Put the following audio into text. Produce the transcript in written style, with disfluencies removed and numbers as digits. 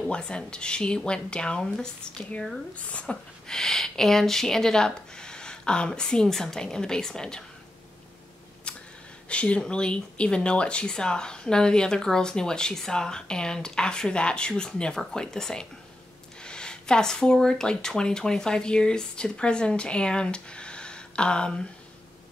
Wasn't. She went down the stairs and she ended up seeing something in the basement. She didn't really even know what she saw. None of the other girls knew what she saw. And after that, she was never quite the same. Fast forward like 20, 25 years to the present, and